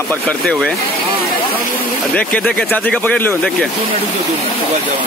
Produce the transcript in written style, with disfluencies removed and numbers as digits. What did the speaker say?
पर करते हुए देख के चाची का पकड़ लो, देख के।